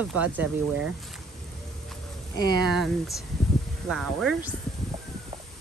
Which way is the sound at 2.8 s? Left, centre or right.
Centre.